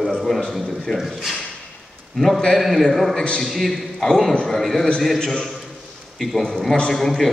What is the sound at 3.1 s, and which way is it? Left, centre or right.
Speech, left.